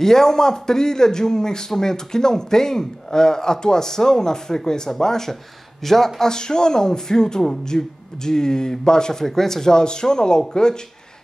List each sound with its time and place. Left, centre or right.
0.0 s speech: centre
6.2 s speech: left
9.2 s speech: centre
9.8 s speech: left